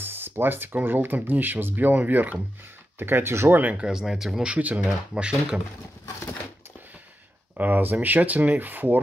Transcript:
С пластиковым желтым днищем, с белым верхом. Такая тяжеленькая, знаете, внушительная машинка. Замечательный Ford.